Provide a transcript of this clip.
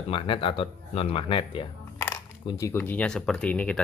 Magnet atau non magnet ya. Kunci-kuncinya seperti ini kita.